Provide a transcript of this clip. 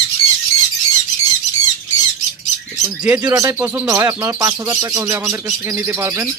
দেখুন, যে জোড়াটাই পছন্দ হয় আপনারা 5000 টাকা হলে আমাদের কাছ থেকে নিতে পারবেন।